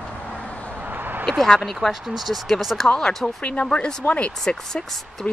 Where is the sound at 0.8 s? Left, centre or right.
Right.